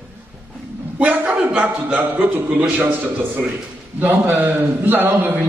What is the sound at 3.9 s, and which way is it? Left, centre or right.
A man's voice, right.